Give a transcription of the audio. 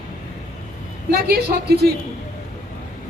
নাকি সব কিছুই ভুল?